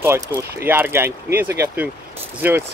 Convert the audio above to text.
Ajtós járgányt nézegetünk, zöld.